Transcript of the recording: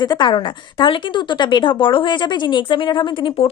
যেতে পারো না, তাহলে কিন্তু উত্তরটা বড় হয়ে যাবে, যিনি এক্সামিনার হবেন তিনি।